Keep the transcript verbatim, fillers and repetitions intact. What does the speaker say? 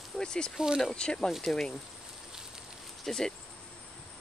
What's this poor little chipmunk doing? Does it...